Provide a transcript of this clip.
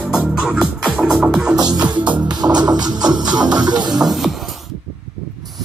(no speech)